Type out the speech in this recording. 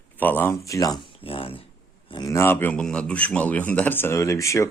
Falan filan yani. Hani ne yapıyorsun bununla, duş mu alıyorsun dersen öyle bir şey yok.